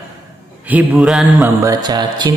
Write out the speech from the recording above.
Hiburan membaca.